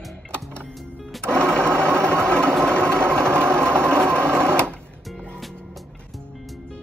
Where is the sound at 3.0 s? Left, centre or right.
Right.